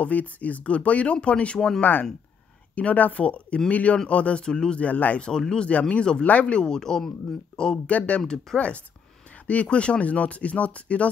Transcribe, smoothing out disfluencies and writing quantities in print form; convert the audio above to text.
Of it is good, but you don't punish one man in order for a million others to lose their lives or lose their means of livelihood or get them depressed. The equation is not, it doesn't.